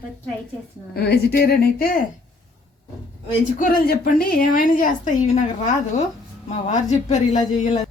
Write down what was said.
Try చేస్తున్నాను. Vegetarian అయితే veg కూరలు చెప్పండి, ఏమైనా చేస్తా. ఇవి నాకు రాదు, మా వారు చెప్పారు ఇలా చేయాలి.